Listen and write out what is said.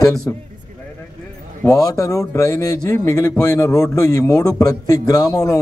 తెలుసు. Water, drainage, మిగిలిపోయిన రోడ్లు, ఈ మూడు ప్రతి గ్రామంలో.